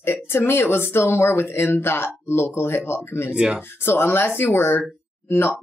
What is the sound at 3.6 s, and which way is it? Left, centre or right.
Speech, left.